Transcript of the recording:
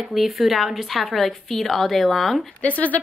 Leave food out and just have her like feed all day long. This was the